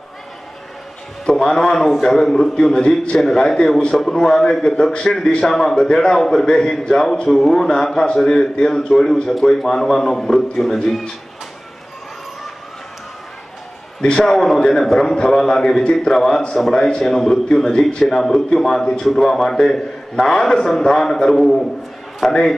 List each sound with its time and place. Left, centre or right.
1.2 s a man's voice: centre
14.0 s a man's voice: centre